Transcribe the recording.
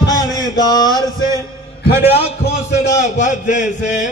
थानेदार से खड़ा खोसड़ा बाजे से।